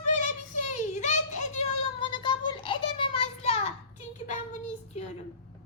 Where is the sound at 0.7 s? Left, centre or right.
Left.